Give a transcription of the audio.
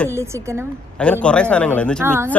Chilli ചിക്കനും അങ്ങനെ കുറെ സാധനങ്ങൾ എന്ന് വെച്ചാൽ.